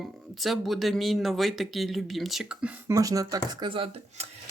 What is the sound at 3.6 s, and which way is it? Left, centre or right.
Speech, right.